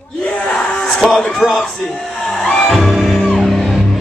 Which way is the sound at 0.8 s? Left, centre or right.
Centre.